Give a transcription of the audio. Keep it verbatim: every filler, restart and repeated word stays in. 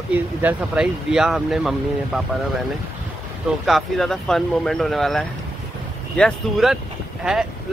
इधर सरप्राइज दिया हमने, मम्मी ने, पापा ने, मैंने। तो काफ़ी ज़्यादा फन मोमेंट होने वाला है। यह सूरत है।